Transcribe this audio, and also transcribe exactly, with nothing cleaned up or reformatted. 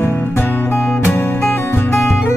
(no speech)